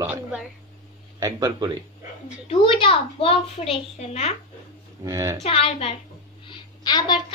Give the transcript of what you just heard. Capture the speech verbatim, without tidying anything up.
হয়? একবার। একবার করে। দুইটা বম ফুটেছে না? হ্যাঁ। চারবার আবার।